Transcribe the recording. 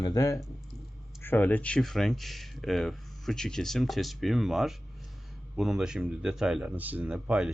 De şöyle çift renk fıçı kesim tespihim var. Bunun da şimdi detaylarını sizinle paylaşacağım.